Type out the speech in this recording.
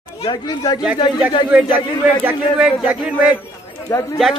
Jacqueline, Jacqueline, Jacqueline, Jacqueline, wait, Jacqueline, wait, Jacqueline, wait, Jacqueline, wait. Jacqueline.